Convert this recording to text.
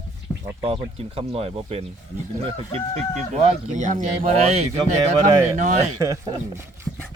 เอาต่อเพิ่นกินคำหน่อยบ่เป็น อันนี้เป็น กิน บ่กินคำใหญ่บ่ได้ อ๋อกินคำใหญ่บ่ได้ กินได้แต่คำน้อยๆ